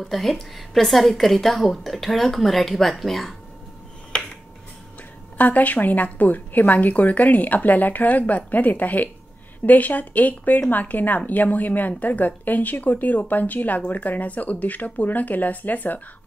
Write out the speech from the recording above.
होत आहेत. प्रसारित करीत आहोत ठळक मराठी बातम्या. आकाशवाणी नागपूर, हेमांगी कुलकर्णी आपल्याला ठळक बातम्या देत आहे. देशात एक पेड माँ के नाम या मोहिमेअंतर्गत 80 कोटी रोपांची लागवड करण्याचं उद्दिष्ट पूर्ण केलं असल्याचं.